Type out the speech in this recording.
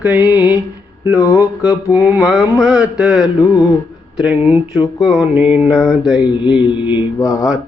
లోకపు మమతలు త్రెంచుకొనిన దైవాత్మకై.